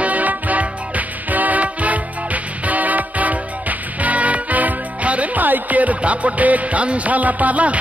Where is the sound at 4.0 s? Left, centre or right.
Right.